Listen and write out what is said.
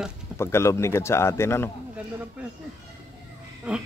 Pagkaloob ni God sa atin, ano? Ang ganda ng pwesto.